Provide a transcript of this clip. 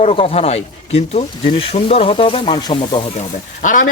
বড় কথা নয়, কিন্তু জিনিস সুন্দর হতে হবে, মানসম্মত হতে হবে। আর আমি